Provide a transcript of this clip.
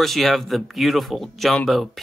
Of course, you have the beautiful jumbo